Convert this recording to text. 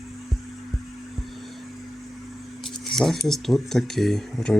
Захист тут такий.